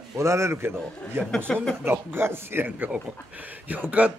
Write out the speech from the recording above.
おられるけど、いやもうそんなんおかしいやんか、お前。よかっ。